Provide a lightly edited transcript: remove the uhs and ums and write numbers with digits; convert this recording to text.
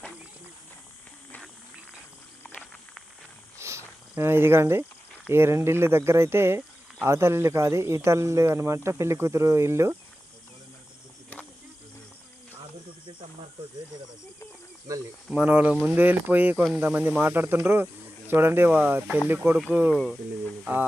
ఇదిగోండి, ఈ రెండిళ్ళు దగ్గర అయితే అవతల ఇల్లు కాదు, ఇవతల ఇల్లు అనమాట, పెళ్లి కూతురు ఇల్లు. మన వాళ్ళు ముందు వెళ్ళిపోయి కొంతమంది మాట్లాడుతుండ్రు. చూడండి, పెళ్లి కొడుకు.